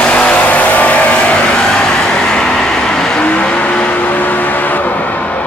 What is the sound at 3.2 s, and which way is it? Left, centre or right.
Vehicle, left.